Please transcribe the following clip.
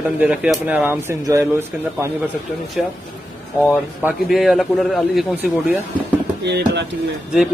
Button दे रखे हैं, अपने आराम से एंजॉय लो, इसके अंदर पानी भर सकते हो नीचे आप। और बाकी भी ये वाला कूलर, ये कौन सी बॉडी है? ये प्लास्टिक में। जे।